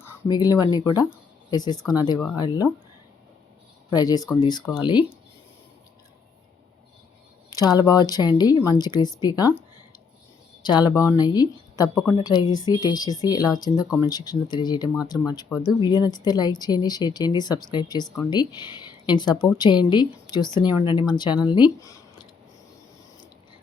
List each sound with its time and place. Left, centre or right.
0.0 s speech: centre
3.9 s speech: centre
7.5 s speech: centre